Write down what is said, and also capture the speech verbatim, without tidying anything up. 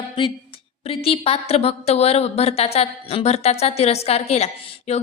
प्रीतिपात्र भक्त वर भरताचा भरताचा तिरस्कार केला.